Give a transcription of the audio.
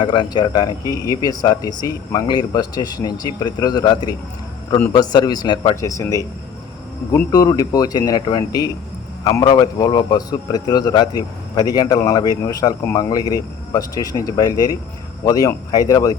నగరాన్ని చేరడానికి APSRTC Mangalagiri bus station నుంచి ప్రతిరోజు రాత్రి 2 బస్ సర్వీసులను ఏర్పాటు చేసింది. గుంటూరు డిపోకు చెందినటువంటి అమరావతి వోల్వో బస్సు ప్రతిరోజు రాత్రి 10:45 మంగళగిరి బస్ స్టేషన్ నుంచి బయలుదేరి ఉదయం హైదరాబాద్.